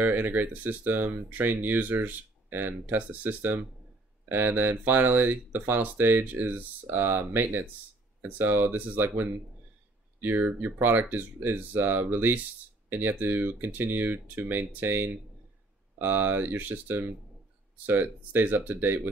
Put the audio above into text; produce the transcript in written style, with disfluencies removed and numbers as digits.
Integrate the system, train users, and test the system. And then finally, the final stage is maintenance. And so this is like when your product is released and you have to continue to maintain your system so it stays up to date.